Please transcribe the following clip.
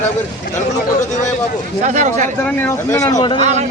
Sir ఒకసారి.